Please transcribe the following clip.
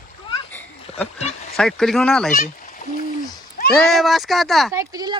Cycle घेऊन आलाय. ए, वास का आता? सायकलीला.